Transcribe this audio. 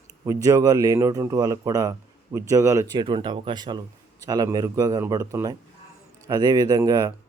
ఉద్యోగాలు లేనటువంటి వాళ్ళకు కూడా ఉద్యోగాలు వచ్చేటువంటి అవకాశాలు చాలా మెరుగ్గా కనబడుతున్నాయి. అదేవిధంగా.